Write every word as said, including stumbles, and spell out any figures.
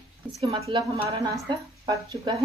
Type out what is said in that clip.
इसका मतलब हमारा नाश्ता पक चुका है।